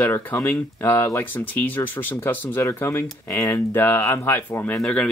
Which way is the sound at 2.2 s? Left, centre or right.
Left.